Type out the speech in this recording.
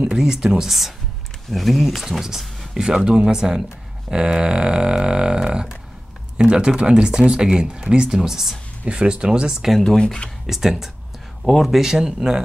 Restenosis. Restenosis. If you are doing مثلا endarterectomy and restenosis again, restenosis. If restenosis, can doing stent. Or patient.